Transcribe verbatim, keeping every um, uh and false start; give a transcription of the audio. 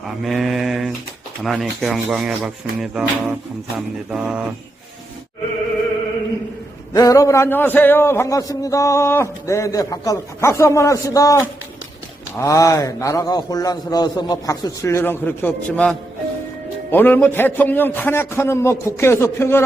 아멘. 하나님께 영광의 박수입니다. 감사합니다. 네, 여러분 안녕하세요. 반갑습니다. 네, 네, 반갑, 박수 한번 합시다. 아, 나라가 혼란스러워서 뭐 박수 칠 일은 그렇게 없지만, 오늘 뭐 대통령 탄핵하는 뭐 국회에서 표결.